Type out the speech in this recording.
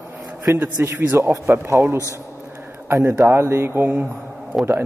Findet sich wie so oft bei Paulus eine Darlegung oder ein